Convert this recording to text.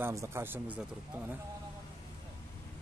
Qarshimizda turibdi mana.